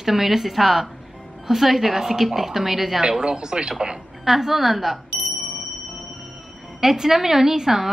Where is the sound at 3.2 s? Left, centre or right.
Right.